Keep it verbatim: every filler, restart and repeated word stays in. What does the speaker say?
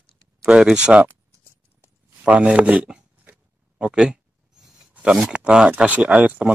Perisa Vanili. Oke, dan kita kasih air teman.